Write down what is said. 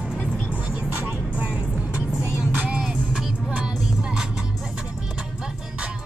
Pussy on your sideburns. He say I'm bad, he probably right. He pressing me like button down.